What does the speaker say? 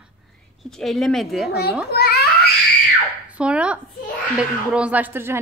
Hiç ellemedi onu. Sonra bronzlaştırıcı.